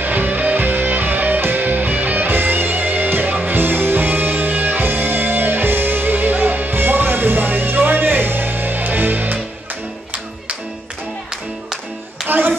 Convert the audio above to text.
Come on, everybody, join in. I